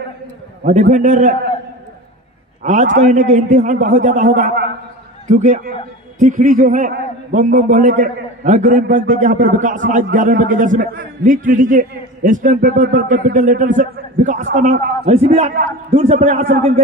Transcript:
और डिफेंडर आज कहीं ना कहीं इम्तिहान बहुत ज्यादा होगा, क्योंकि तिखड़ी जो है बम बम भोले के अग्रिम पंक्ति के यहाँ पर विकास राज 11 नंबर के जैसे में लिख लीजिए स्टैम्प पेपर पर कैपिटल लेटर से विकास का नाम। ऐसी भी दूर से प्रयास लेकिन।